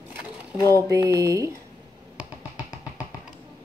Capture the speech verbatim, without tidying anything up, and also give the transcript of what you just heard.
will be.